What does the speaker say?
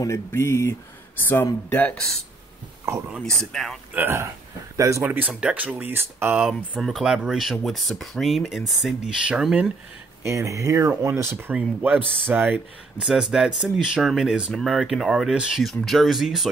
Going to be some decks. Hold on, let me sit down. That is going to be some decks released from a collaboration with Supreme and Cindy Sherman. And here on the Supreme website, it says that Cindy Sherman is an American artist. She's from Jersey, so